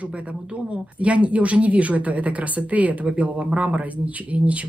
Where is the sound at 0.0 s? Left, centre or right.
Right.